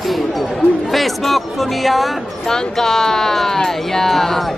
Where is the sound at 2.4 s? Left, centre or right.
Centre.